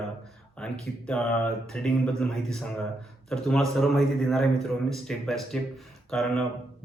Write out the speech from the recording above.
आणखी थ्रेडिंगबद्दल माहिती सांगा. तर तुम्हाला सर्व माहिती देणार आहे मित्र मी step by step, कारण.